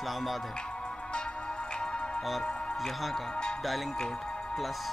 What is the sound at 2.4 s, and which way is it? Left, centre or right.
Music, centre.